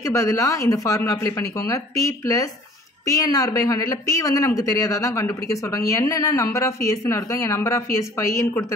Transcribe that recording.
பதிலாக இந்த formula apply பண்ணிக்கோங்க. B plus PNR by 100ல் B வந்து நமக்கு தெரியாதா தான் கண்டுபிடிக்க சொல்கிறாங்க. என்னென்னா நம்பர் ஆஃப் இயர்ஸ்னு அர்த்தம். என் number of years 5ன்னு கொடுத்து.